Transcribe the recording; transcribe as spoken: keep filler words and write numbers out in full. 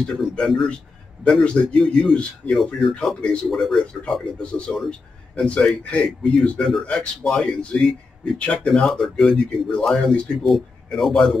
Different vendors, vendors that you use, you know, for your companies or whatever, if they're talking to business owners, and say, hey, we use vendor X, Y, and Z. We've checked them out. They're good. You can rely on these people. And oh, by the